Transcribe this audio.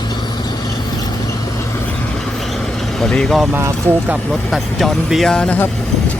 วันนี้ก็มาคู่กับรถตัดจอห์นเดียนะครับ